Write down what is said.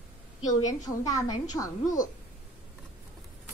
有人从大门闯入。